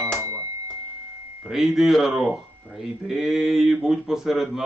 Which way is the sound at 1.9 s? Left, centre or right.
Centre.